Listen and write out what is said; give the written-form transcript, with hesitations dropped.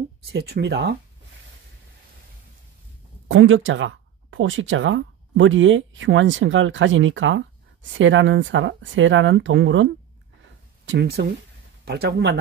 세추입니다. 공격자가, 포식자가 머리에 흉한 생각을 가지니까 새라는 동물은 짐승 발자국만.